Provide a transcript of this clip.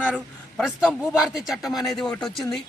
ప్రస్తుతం భూభారతి చట్టం అనేది ఒకటి వచ్చింది.